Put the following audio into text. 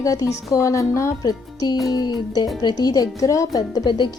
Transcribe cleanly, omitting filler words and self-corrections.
తీసుకోవాలన్నా ప్రతి దగ్గర పెద్ద పెద్ద.